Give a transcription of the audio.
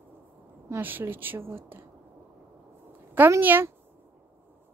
Нашли чего-то. Ко мне!